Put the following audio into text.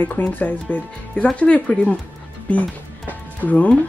Queen size bed. It's actually a pretty big room.